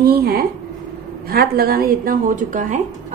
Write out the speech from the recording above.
नहीं है, हाथ लगाने जितना हो चुका है।